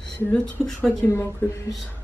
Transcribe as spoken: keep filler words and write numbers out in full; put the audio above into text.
C'est le truc, je crois, qui me manque le plus.